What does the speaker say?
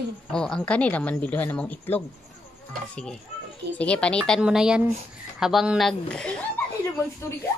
Oh, ang kanila man biluhan namong itlog. Oh, sige. Sige, panitan mo na yan habang nag Ano bang storya?